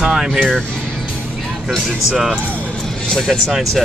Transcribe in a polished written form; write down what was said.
Time here, because it's just like that sign said.